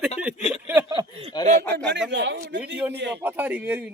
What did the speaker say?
અરે કાકા, તમે વિડીયોની તો પથારી વેરવી.